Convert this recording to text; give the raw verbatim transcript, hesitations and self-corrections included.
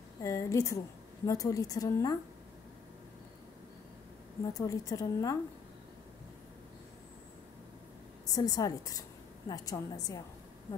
ሊትሩ መቶ ሊትርና መቶ ሊትርና ስልሳ ሊትር ናቸው እነዚህ ያው።